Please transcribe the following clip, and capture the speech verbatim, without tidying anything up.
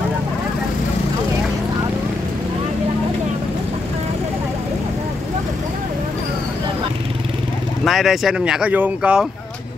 Nay đây xem âm nhạc có vui không cô?